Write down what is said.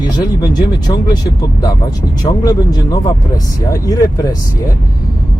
Jeżeli będziemy ciągle się poddawać i ciągle będzie nowa presja i represje,